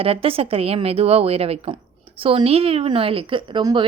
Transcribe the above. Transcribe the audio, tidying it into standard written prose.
ரத்த சர்க்கரையை மெதுவாக உயர வைக்கும். ஸோ நீரிழிவு நோயாளிக்கு ரொம்பவே